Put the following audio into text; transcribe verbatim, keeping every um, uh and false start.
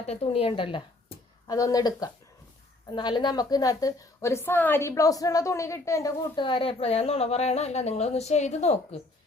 മറ്റേ തുണിയുണ്ടല്ലോ, അതൊന്ന് എടുക്കാം. എന്നാലും നമുക്ക് ഇതിനകത്ത് ഒരു സാരി ബ്ലൗസിനുള്ള തുണി കിട്ടും എന്റെ കൂട്ടുകാരെ. ഞാൻ നുണ പറയണല്ല, നിങ്ങളൊന്ന് ചെയ്ത് നോക്ക്.